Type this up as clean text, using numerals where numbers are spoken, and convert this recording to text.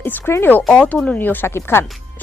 স্ক্রিনেও অতুলনীয় শাকিব খান।